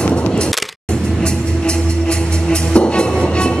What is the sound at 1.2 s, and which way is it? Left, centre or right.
Music, left.